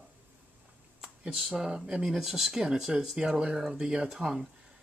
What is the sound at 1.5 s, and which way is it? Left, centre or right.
Speech, centre.